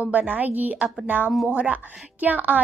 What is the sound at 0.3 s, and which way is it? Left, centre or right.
A woman's voice, right.